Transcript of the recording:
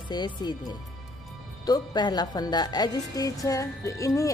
से सीधे। तो पहला फंदा एज स्टिच है। तो इन्हीं